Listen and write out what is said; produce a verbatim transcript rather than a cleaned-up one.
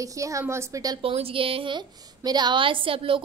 देखिए हम हॉस्पिटल पहुंच गए हैं। मेरा आवाज़ से आप लोगों।